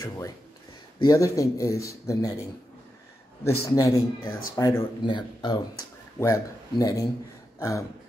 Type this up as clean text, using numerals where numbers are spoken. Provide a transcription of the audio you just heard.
Travois. The other thing is the netting. This netting, spider net, web netting.